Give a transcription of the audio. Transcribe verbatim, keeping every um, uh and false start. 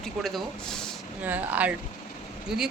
করে দেবো। আর যদি।